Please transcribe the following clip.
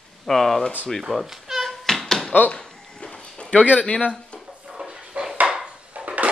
Oh, that's sweet, bud. Oh, go get it, Nina.